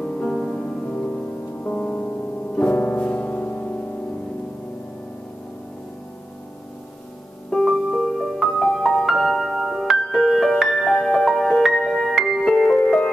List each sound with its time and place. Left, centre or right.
0.0 s music: centre
1.6 s piano: centre
7.7 s music: centre
8.6 s music: centre
12.5 s music: centre